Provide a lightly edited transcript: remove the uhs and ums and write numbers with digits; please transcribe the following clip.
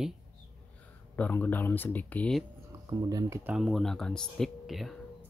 Dorong ke dalam sedikit, kemudian kita menggunakan stick ya.